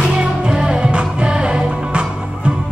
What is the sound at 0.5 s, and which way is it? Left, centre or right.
Music, centre.